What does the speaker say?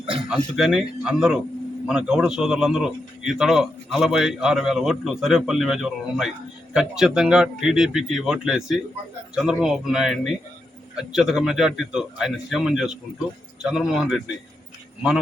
అందుకని అందరూ మన గౌడ సోదరులందరూ ఈ తడవ 46,000 ఓట్లు సర్వేపల్లి నియోజకవర్గంలో ఉన్నాయి. ఖచ్చితంగా టీడీపీకి ఓట్లేసి చంద్రబాబు నాయుడిని అత్యధిక మెజార్టీతో ఆయన సీఎం చేసుకుంటూ చంద్రమోహన్ రెడ్డిని మనం.